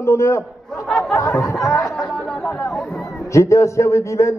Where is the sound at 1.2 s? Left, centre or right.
Left.